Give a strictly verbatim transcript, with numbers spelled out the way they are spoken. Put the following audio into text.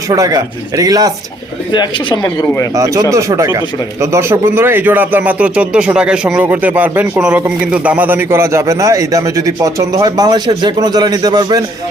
টাকা। এটা কি লাস্ট? যে একশো সম্মান করবো ভাই। চোদ্দশো টাকা। চোদ্দশো টাকা। তো দর্শক বন্ধুরা, এই জোড়া আপনার মাত্র চোদ্দশো টাকায় সংগ্রহ করতে পারবেন। কোনো রকম কিন্তু দামাদামি করা যাবে না। এই দামে যদি পছন্দ হয়, বাংলাদেশের যে কোনো জেলায় নিতে পারবেন।